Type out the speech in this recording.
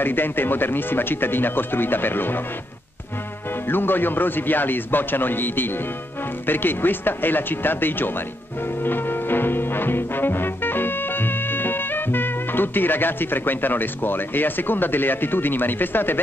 Ridente e modernissima cittadina costruita per loro. Lungo gli ombrosi viali sbocciano gli idilli, perché questa è la città dei giovani. Tutti i ragazzi frequentano le scuole e a seconda delle attitudini manifestate.